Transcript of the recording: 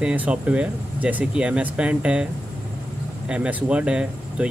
हैं सॉफ्टवेयर, जैसे कि MS paint है, MS word है। तो।